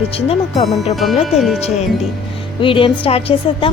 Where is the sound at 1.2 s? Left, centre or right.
Centre.